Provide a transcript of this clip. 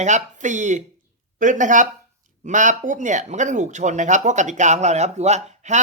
นะครับ4ตึ๊ดนะครับ มาปุ๊บเนี่ยมันก็จะถูกชนนะครับ เพราะกติกาของเรานะครับคือว่าห้าม